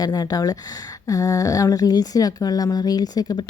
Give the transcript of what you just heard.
കേട്ടോ. അവൾ റീൽസിലൊക്കെ ഉള്ള, നമ്മൾ റീൽസൊക്കെ.